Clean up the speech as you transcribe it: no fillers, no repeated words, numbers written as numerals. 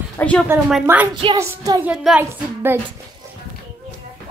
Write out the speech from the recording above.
I'm jumping on my Manchester United bed.